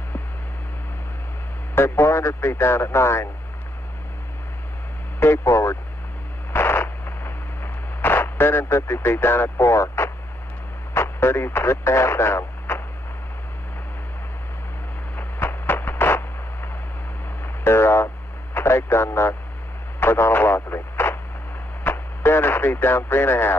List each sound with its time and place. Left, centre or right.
1.8 s speech: left
5.2 s speech: left
6.5 s radio: left
10.9 s speech: left
15.1 s a sound: left
20.0 s speech: left